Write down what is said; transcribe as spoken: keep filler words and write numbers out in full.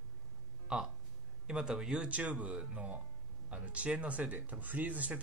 あ、今多分 YouTube のあの遅延のせいで多分フリーズして。